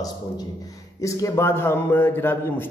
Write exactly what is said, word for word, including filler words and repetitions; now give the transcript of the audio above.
पहुँचे। इसके बाद हम जनाब ये।